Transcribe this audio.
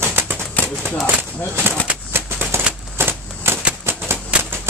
Good shots. Headshots.